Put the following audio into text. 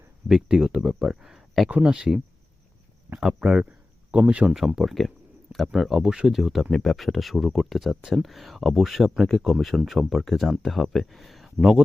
ব্যক্তিগত ব্যাপার। এখন আসি আপনার কমিশন সম্পর্কে। আপনার অবশ্যই যেহেতু আপনি ব্যবসাটা শুরু করতে চাচ্ছেন, অবশ্যই আপনাকে কমিশন সম্পর্কে জানতে হবে। নগদ।